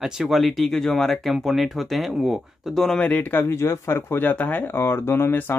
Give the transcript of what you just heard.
अच्छी क्वालिटी के जो हमारा कंपोनेंट होते हैं वो, तो दोनों में रेट का भी जो है फ़र्क हो जाता है और दोनों में साउंड।